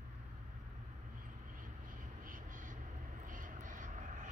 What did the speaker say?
(no speech)